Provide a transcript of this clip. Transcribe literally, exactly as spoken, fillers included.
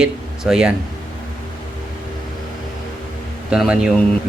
So ayan. Ito naman yung